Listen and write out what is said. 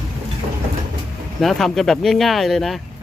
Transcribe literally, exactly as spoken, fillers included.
นะทำกันแบบง่าย ๆเลยนะ